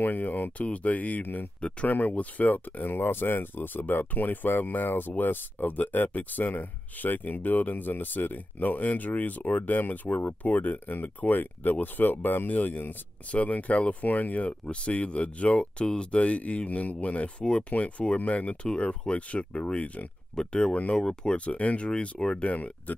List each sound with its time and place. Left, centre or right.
0.0 s speech: left
13.3 s speech: left
20.3 s speech: centre
20.7 s speech: left
21.0 s speech: centre
21.5 s speech: left